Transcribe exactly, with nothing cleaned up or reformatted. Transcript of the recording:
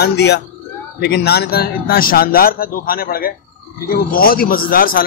दिया, लेकिन नान इतना इतना शानदार था, दो खाने पड़ गए, क्योंकि वो बहुत ही मज़ेदार सालन।